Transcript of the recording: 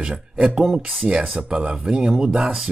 É como que se essa palavrinha mudasse.